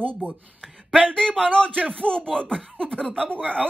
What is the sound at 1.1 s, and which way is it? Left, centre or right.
Speech, left.